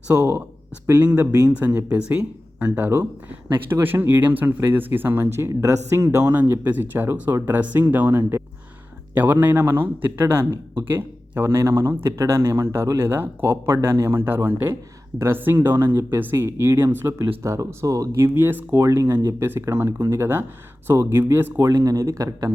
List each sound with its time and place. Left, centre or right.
0.1 s speech: right
0.9 s speech: right
6.3 s speech: right
18.3 s speech: right
21.7 s speech: right